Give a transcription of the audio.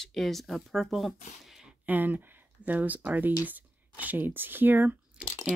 Is a purple, and those are these shades here.